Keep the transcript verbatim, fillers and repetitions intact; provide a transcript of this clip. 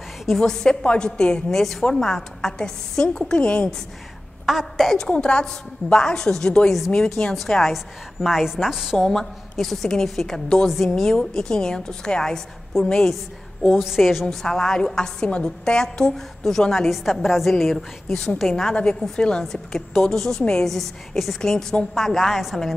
E você pode ter nesse formato até cinco clientes, até de contratos baixos de dois mil e quinhentos reais, mas na soma isso significa doze mil e quinhentos reais por mês, ou seja, um salário acima do teto do jornalista brasileiro. Isso não tem nada a ver com freelance, porque todos os meses esses clientes vão pagar essa